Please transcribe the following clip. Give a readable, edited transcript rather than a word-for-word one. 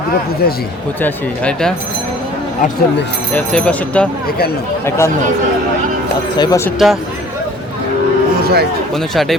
85। 85। আর এটা? 48। আচ্ছা, এই পাশেরটা? 51। 51। আচ্ছা, এই পাশেরটা? 59। 59। এই।